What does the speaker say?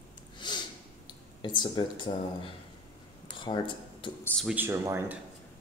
It's a bit hard to switch your mind.